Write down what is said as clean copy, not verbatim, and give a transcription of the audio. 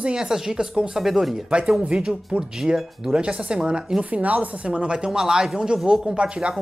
Usem essas dicas com sabedoria. Vai ter um vídeo por dia durante essa semana e no final dessa semana vai ter uma live onde eu vou compartilhar com